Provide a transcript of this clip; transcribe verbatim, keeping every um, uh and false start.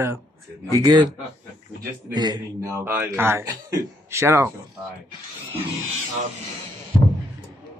You good? We're just in a Yeah. meeting now. Hi. Hi. Shut up. Hi. Um,